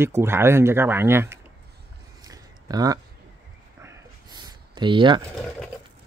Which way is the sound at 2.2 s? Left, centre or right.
Centre.